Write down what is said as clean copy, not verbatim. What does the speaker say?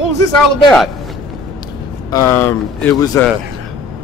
What was this all about? It was a.